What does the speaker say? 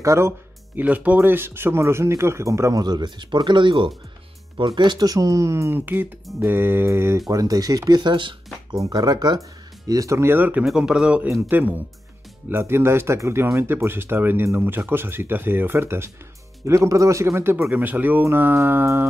Caro y los pobres somos los únicos que compramos dos veces. ¿Por qué lo digo? Porque esto es un kit de 46 piezas con carraca y destornillador que me he comprado en Temu, la tienda esta que últimamente pues está vendiendo muchas cosas y te hace ofertas. Y lo he comprado básicamente porque me salió una